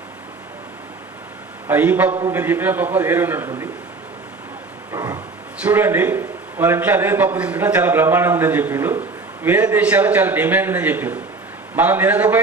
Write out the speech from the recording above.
ఈ పప్పు మీరు చెప్పిన పప్పు అది వేరే ఉన్నట్టుంది. చూడండి, వాళ్ళ ఇంట్లో అదే పప్పు తింటున్నా చాలా బ్రహ్మాండం ఉందని చెప్పిండు. వేరే దేశాల్లో చాలా డిమాండ్ ఉందని చెప్పిండు. మనం తినకపోయినా.